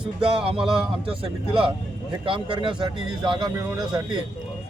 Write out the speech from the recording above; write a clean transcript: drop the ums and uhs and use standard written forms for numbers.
सुद्धा आम्हाला आमच्या समितीला हे काम करण्यासाठी, ही जागा मिळवण्यासाठी.